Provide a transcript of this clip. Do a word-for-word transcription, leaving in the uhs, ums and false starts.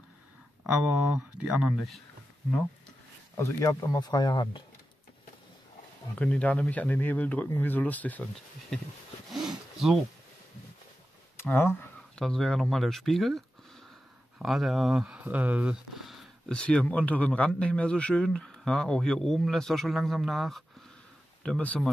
Aber die anderen nicht. Ne? Also ihr habt immer freie Hand. Dann können die da nämlich an den Hebel drücken, wie sie lustig sind. So. Ja, das wäre nochmal der Spiegel. Ja, der äh, ist hier im unteren Rand nicht mehr so schön. Ja, auch hier oben lässt er schon langsam nach. Der müsste mal